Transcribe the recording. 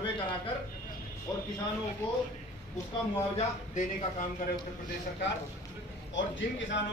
कराकर और किसानों को उसका मुआवजा देने का काम करे उत्तर प्रदेश सरकार। और जिन किसानों।